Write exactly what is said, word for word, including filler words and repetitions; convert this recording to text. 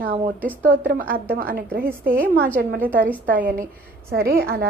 దక్షిణామూర్తి స్తోత్రం అర్థం అనుగ్రహిస్తే మా జన్మలు తరిస్తాయని. సరే అలా.